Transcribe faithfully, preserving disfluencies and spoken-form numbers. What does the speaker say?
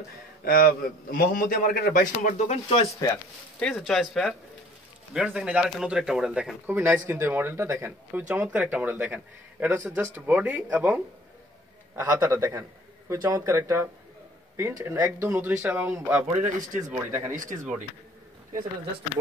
মোহাম্মদিয়া মার্কেটের বাইশ নম্বর দোকান, চয়েস ফেয়ার, ঠিক আছে, choice fair. Viewers দেখেন, আরেকটা নতুন একটা মডেল দেখেন, খুবই নাইস কিন্তু এই মডেলটা দেখেন, খুবই চমৎকার একটা মডেল দেখেন। এটা হচ্ছে জাস্ট বডি এবং হাতাটা দেখেন, খুবই চমৎকার একটা প্রিন্ট, একদম নতুন স্টাইল এবং বডিটা স্টিচ বডি দেখেন, স্টিচ বডি, ঠিক আছে, এটা জাস্ট।